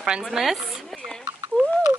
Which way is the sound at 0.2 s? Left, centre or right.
Centre.